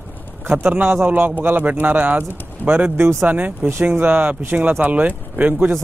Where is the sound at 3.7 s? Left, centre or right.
Right.